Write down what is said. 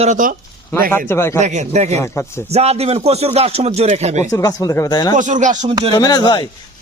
ধরো তো। না, খাচ্ছে ভাই, খাচ্ছে। দেখেন দেখেন। হ্যাঁ, খাচ্ছে। যা দিবেন কচুর গাছ সময় জোরে খাবে। প্রচুর গাছ পর্যন্ত খাবে, তাই না? কচুর গাছ সময় জোরে তো মিনাজ ভাই।